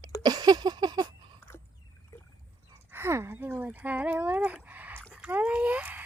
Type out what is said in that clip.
หาอะไรวะหาอะไรวะ หาอะไรอะ